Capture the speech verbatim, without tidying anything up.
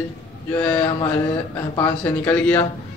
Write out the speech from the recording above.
जो है हमारे पास से निकल गया।